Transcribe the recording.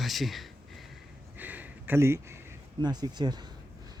अशी खाली नाशिक शहर.